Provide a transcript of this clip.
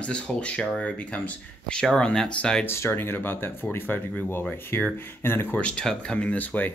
This whole shower area becomes shower on that side, starting at about that 45-degree wall right here. And then of course tub coming this way.